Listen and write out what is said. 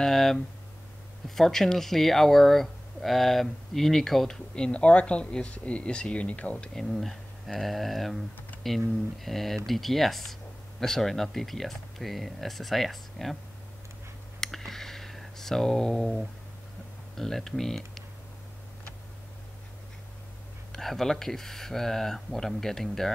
Fortunately, our Unicode in Oracle is a Unicode in DTS. Sorry, not DTS, the SSIS. Yeah. So let me have a look if what I'm getting there.